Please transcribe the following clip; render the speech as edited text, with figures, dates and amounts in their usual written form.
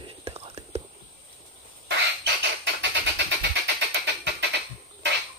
Teb qhov twg tuaj?